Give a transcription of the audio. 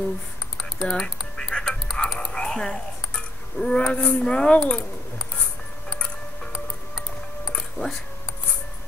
The plant. Rock and roll. What?